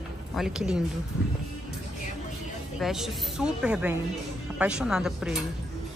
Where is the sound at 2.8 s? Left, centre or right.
Centre.